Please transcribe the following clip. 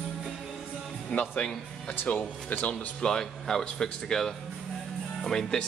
Nothing at all is on display, how it's fixed together. I mean, this